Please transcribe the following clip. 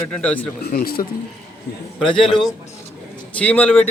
అవసరం ఉంది. ప్రజలు చీమలు పెట్టి.